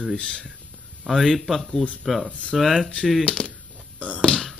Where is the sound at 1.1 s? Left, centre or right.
Centre.